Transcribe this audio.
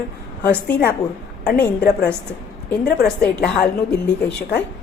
હસ્તિનાપુર અને ઇન્દ્રપ્રસ્થ. ઇન્દ્રપ્રસ્થ એટલે હાલનું દિલ્હી કહી શકાય.